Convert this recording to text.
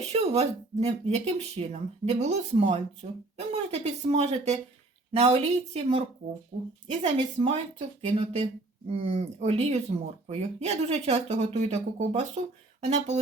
Якщо у вас яким чином не було смальцю, ви можете підсмажити на олійці морковку і замість смальцю вкинути олію з морквою. Я дуже часто готую таку ковбасу, вона